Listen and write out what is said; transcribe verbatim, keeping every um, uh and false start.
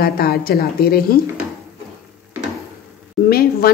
लगातार चलाते रहें। मैं वन।